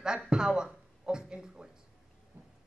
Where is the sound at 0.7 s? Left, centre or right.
Centre.